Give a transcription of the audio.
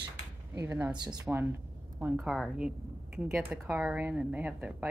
Even though it's just one car. You can get the car in and they have their bike.